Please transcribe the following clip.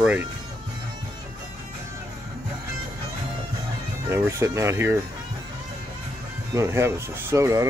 Right. And we're sitting out here. Gonna have us a soda. I